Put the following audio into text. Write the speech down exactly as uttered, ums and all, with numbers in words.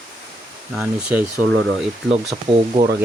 Nani siya isulod oh, itlog sa pugo ra.